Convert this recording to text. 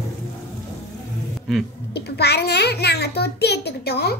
இப்போ பாருங்க, நாங்க தொத்தி எடுத்துக்கிட்டோம்.